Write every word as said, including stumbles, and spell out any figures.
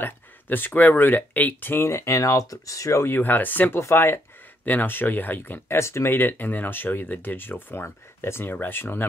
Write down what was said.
The square root of eighteen, and I'll show you how to simplify it. Then I'll show you how you can estimate it, and then I'll show you the digital form that's an irrational number.